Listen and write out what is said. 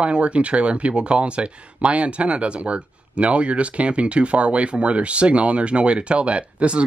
Find working trailer and people call and say, my antenna doesn't work. No, you're just camping too far away from where there's signal and there's no way to tell that. This is